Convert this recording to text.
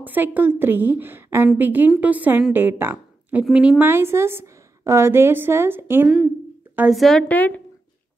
Cycle 3 and begin to send data. It minimizes themselves in asserted.